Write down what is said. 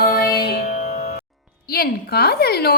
என் காதல்.